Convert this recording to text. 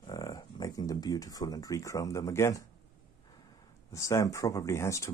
making them beautiful and rechrome them again. The same probably has to